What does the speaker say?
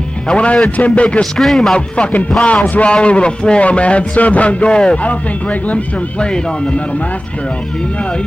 And when I heard Tim Baker scream, I fucking piles were all over the floor, man. Served on goal. I don't think Greg Lindstrom played on the Metal Massacre LP. No, he